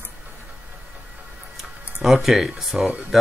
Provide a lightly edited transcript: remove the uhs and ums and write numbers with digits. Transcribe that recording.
Okay, so